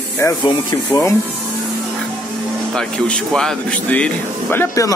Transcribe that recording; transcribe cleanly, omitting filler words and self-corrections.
É, vamos que vamos. Tá aqui os quadros dele. Vale a pena.